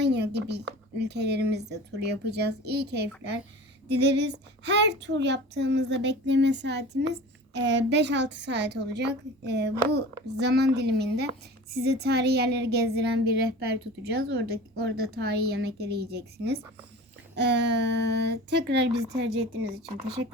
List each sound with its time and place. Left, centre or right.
0.0 s a woman's voice: right